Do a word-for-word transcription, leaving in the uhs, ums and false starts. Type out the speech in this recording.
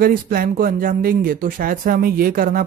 अगर इस प्लान को अंजाम देंगे तो शायद से हमें ये करना।